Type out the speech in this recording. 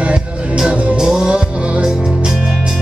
Another one.